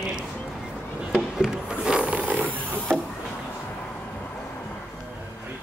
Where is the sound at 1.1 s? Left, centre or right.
Centre.